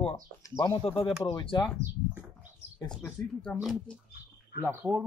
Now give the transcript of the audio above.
Vamos a tratar de aprovechar específicamente la forma.